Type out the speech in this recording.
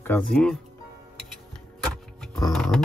Casinha. Ah.